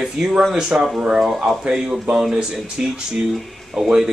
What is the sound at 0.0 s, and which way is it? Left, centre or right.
Speech, centre.